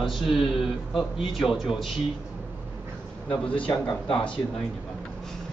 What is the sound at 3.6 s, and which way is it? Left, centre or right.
Speech, left.